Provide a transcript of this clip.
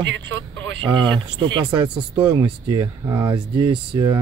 Что касается стоимости, здесь